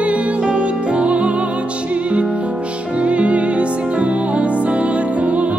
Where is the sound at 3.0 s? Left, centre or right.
Right.